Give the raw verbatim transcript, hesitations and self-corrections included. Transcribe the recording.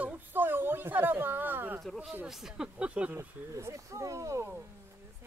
없어요, 이 사람아. 졸업식 없어. 없어, 졸업식. 없어.